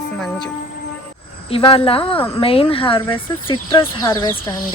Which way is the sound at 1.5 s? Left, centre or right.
Centre.